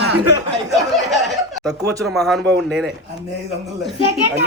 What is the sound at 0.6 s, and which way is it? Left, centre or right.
A man's voice, centre.